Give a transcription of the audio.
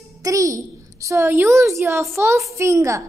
3. So use your forefinger.